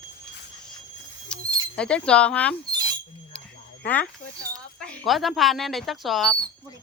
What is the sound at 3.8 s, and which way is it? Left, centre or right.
Speech, centre.